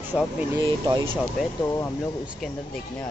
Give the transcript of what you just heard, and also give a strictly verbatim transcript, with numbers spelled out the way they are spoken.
Shop मिली है, ये toy shop है, तो हम लोग उसके अंदर देखने।